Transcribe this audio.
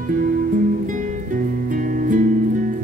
(no speech)